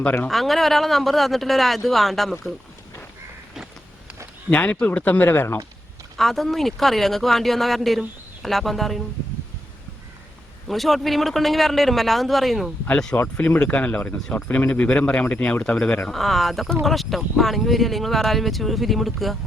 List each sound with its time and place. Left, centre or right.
0.3 s speech: centre
4.5 s speech: left
6.1 s speech: centre
10.7 s speech: centre
13.2 s speech: left
16.0 s speech: centre